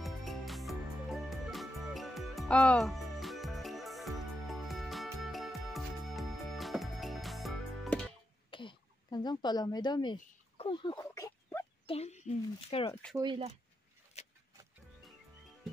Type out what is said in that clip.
Aw. Okay, kan zawng tawh lo mai dawn mi? Ka rawh thu ila.